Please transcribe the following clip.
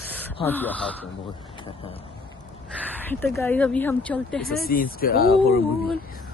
Haunt your house no more. तो guys अभी हम चलते हैं It's a scene straight out of a horror movie.